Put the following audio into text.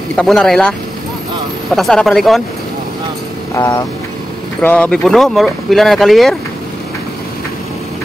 Gitabo na rela. Patas ara para ligon. Ah. Grabe puno, pila na nakalier.